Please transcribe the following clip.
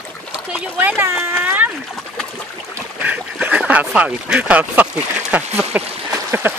คืออยู่ว่ายน้ำ หาฝั่งหาฝั่งหาฝั่ง。